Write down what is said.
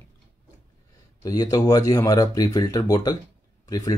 तो ये तो हुआ जी हमारा प्री फिल्टर बोतल।